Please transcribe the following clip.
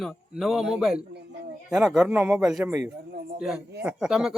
નવો મોબાઈલ. એના ઘરનો મોબાઈલ છે મયુર. તમે.